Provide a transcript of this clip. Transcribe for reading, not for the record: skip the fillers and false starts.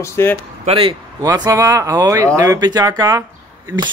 Prostě tady u Václava, ahoj, jdeme Pěťáka.